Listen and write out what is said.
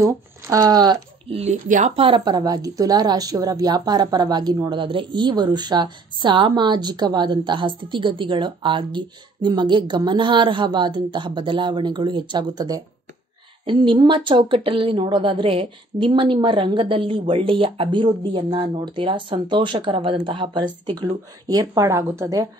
ವ್ಯಾಪಾರ ಪರವಾಗಿ, ತುಲಾರಾಶಿಯವರ ವ್ಯಾಪಾರ ಪರವಾಗಿ ನೋಡೋದಾದರೆ ಈ ವರುಷ ಸಾಮಾಜಿಕವಾದಂತಹ ಸ್ಥಿತಿಗತಿಗಳು ಆಗಿ ನಿಮಗೆ ಗಮನಾರ್ಹವಾದಂತಹ ಬದಲಾವಣೆಗಳು ಹೆಚ್ಚಾಗುತ್ತದೆ. ನಿಮ್ಮ ಚೌಕಟ್ಟಲ್ಲಿ ನೋಡೋದಾದರೆ ನಿಮ್ಮ ನಿಮ್ಮ ರಂಗದಲ್ಲಿ ಒಳ್ಳೆಯ ಅಭಿವೃದ್ಧಿಯನ್ನು ನೋಡ್ತೀರಾ. ಸಂತೋಷಕರವಾದಂತಹ ಪರಿಸ್ಥಿತಿಗಳು ಏರ್ಪಾಡಾಗುತ್ತದೆ.